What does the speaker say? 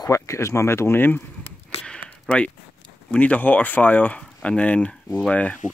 Quick is my middle name. Right, we need a hotter fire, and then we'll